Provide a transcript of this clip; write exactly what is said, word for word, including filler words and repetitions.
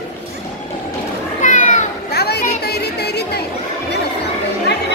Давай, ритай, ритай, ритай.